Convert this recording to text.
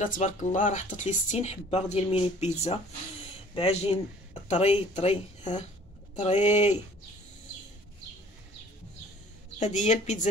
تبارك الله راه حطت لي 60 حبه ديال ميني بيتزا بعجين طري طري، ها طري. هذه هي البيتزا.